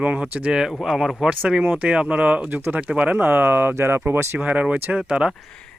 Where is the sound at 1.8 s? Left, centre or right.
Right.